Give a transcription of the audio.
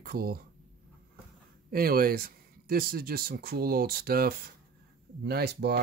Cool. Anyways, this is just some cool old stuff. Nice box.